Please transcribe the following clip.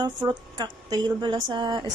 Fruit cocktail bala sa.